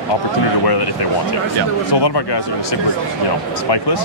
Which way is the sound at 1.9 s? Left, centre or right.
Left.